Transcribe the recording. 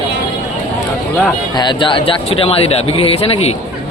হ্যাঁ, জাকছুটা মাদিটা বিক্রি হয়ে গেছে নাকি?